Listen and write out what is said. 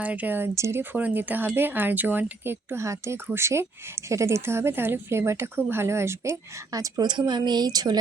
আর জিরে ফোড়ন দিতে হবে, আর জোয়ানটাকে একটু হাতে ঘষে সেটা দিতে হবে, তাহলে ফ্লেভারটা খুব ভালো আসবে। আজ প্রথম আমি এই ছোলা।